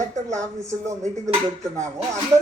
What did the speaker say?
కలెక్టర్ల ఆఫీసుల్లో మీటింగులు పెడుతున్నాము. అందరూ.